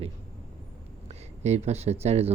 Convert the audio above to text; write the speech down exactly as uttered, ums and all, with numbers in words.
এই পাশে চারজন।